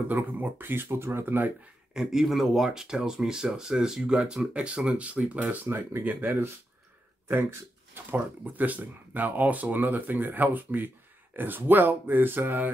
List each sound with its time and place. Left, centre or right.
0.1 s speech: right
2.0 s speech: centre; by 5.7 s right
5.7 s speech: right
7.9 s speech: right